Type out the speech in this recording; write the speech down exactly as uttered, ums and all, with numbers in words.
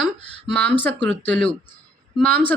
మాంసకృత్తులు. మాంస.